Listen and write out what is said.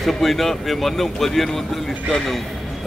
పోయినా మేము అన్నం 1500 ఇస్తాను.